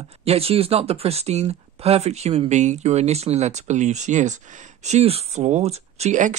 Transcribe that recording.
Yet she is not the pristine, perfect human being you were initially led to believe she is. She is flawed. She